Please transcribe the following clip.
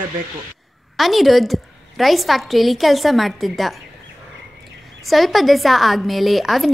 ಬೇಕು. ಅನಿರುದ್ಧ್ ರೈಸ್ ಫ್ಯಾಕ್ಟ್ರಿಲಿ ಕೆಲಸ ಮಾಡ್ತಿದ್ದ. ಸ್ವಲ್ಪ ದಿವಸ ಆದಮೇಲೆ ಅವನಿಗೆ.